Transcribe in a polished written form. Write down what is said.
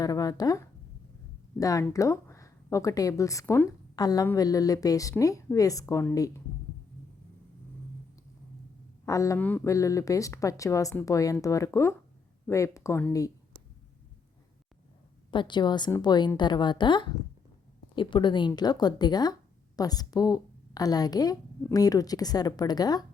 తర్వాత దాంట్లో 1 table spoon అల్లం వెల్లుల్లి పేస్ట్ని వేసుకోండి. అల్లం వెల్లుల్లి పేస్ట్ పచ్చివాసన పోయేంత వరకు వేపుకోండి. పచ్చివాసన పోయిన తర్వాత ఇప్పుడు దీంట్లో కొద్దిగా పసుపు, అలాగే మీ రుచికి సరిపడగా.